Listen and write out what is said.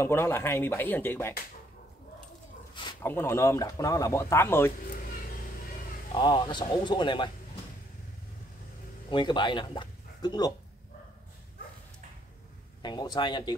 Của nó là 27 anh chị các bạn. Tổng cái nồi nôm đặt của nó là 80. Nó sổ xuống anh em ơi. Nguyên cái bệ nè đặt cứng luôn. Hàng bonsai nha anh chị.